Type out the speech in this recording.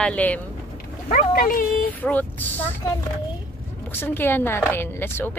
Alim. Broccoli. Fruits. Broccoli. Buksan kaya natin. Let's open.